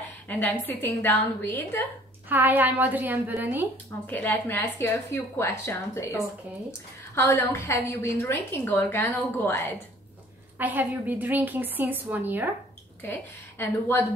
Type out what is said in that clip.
And I'm sitting down with... Hi, I'm Adrienn Bölöni. Okay, let me ask you a few questions, please. Okay. How long have you been drinking Organo Gold? I have you been drinking since 1 year. Okay, and what